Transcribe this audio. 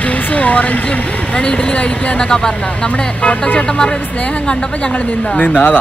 ജ്യൂസും ഓറഞ്ചും വേണേ ഇഡ്ഡലി കഴിക്കുക എന്നൊക്കെ പറഞ്ഞു. നമ്മുടെ ഓട്ടോ ചേട്ടന്മാരുടെ ഒരു സ്നേഹം കണ്ടപ്പോ ഞങ്ങൾ നിന്നതാ.